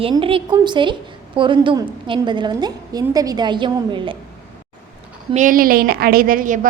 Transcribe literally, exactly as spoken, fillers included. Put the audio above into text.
என்றைக்கும் சரி பொருந்தும் என்பதில் வந்து எந்தவித ஐயமும் இல்லை. மேல்நிலை அடைதல் எவ்வாறு?